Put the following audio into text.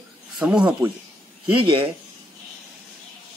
ಸಮೂಹ ಪೂಜೆ. ಹೀಗೆ.